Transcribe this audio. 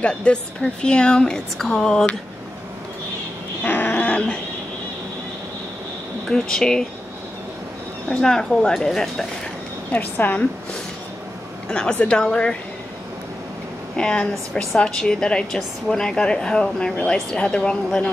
Got this perfume. It's called Gucci. There's not a whole lot in it, but there's some. And that was $1. And this Versace that I just, when I got it home, I realized it had the wrong lid.